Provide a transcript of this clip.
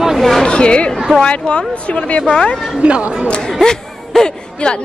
Cute. Bride ones. Do you want to be a bride? No. You're like,